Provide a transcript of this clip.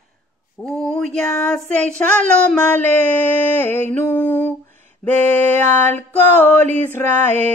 Uyasei shalom aleinu ve'al kol Israel.